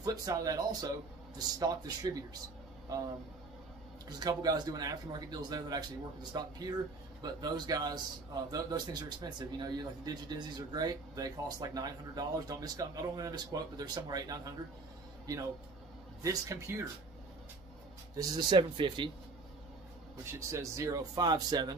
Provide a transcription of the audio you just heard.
Flip side of that also, the stock distributors. There's a couple guys doing aftermarket deals there that actually work with the stock computer, but those guys, those things are expensive. You know, you like the DigiDizzies are great. They cost like $900. I don't want to misquote, but they're somewhere 800-900. You know, this computer, this is a 750, which it says 057.